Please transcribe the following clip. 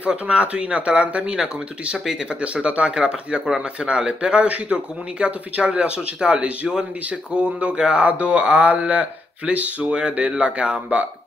Fortunato in Atalanta-Milan, come tutti sapete, infatti ha saltato anche la partita con la nazionale, però è uscito il comunicato ufficiale della società, lesione di secondo grado al flessore della gamba.